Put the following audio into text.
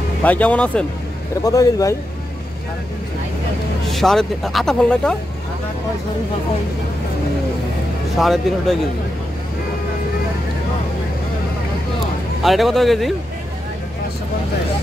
ভাই কেমন আছেন? এটা কত কেজি ভাই? 3.5। আতা ফল না এটা? 350 টাকা কেজি। আর এটা কত কেজি?